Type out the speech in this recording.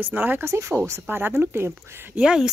Senão ela vai ficar sem força, parada no tempo. E é isso.